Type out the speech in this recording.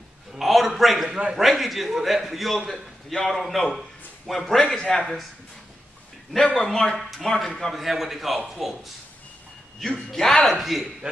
All the breakage. Breakage is for that, for y'all don't know. When breakage happens, network marketing companies have what they call quotes. You gotta get.